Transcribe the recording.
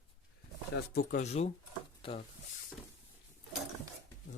Зараз покажу. Так.